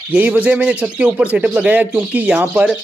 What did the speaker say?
यही वजह मैंने छत के ऊपर सेटअप लगाया, क्योंकि यहाँ पर